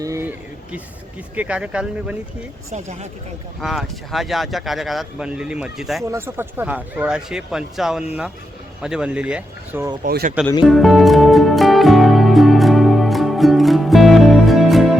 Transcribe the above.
किसके कार्यकाल में बनी थी? शाहजहाँ के काल का. हां, शहाजहाच्या कार्यकाळात बनलेली मस्जिद आहे. 1655. हां, 1655 मध्ये बनलेली आहे. सो पाहू शकता तुम्ही.